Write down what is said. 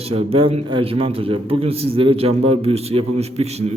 Ben Ercüment Hoca. Bugün sizlere cambar büyüsü yapılmış bir kişinin